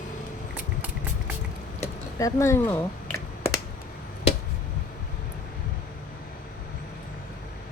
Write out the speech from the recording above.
แป๊บนึงหนู